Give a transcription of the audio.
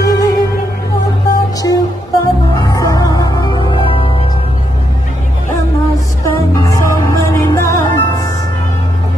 Without you by my side. And I spent so many nights.